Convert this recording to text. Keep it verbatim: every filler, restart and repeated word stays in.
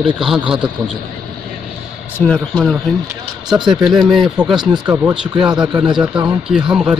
और ये कहाँ कहाँ तक पहुँचे? बिस्मिल्लाहिर्रहमानिर्रहीम। सबसे पहले मैं फोकस न्यूज़ का बहुत शुक्रिया अदा करना चाहता हूँ कि हम गरीब।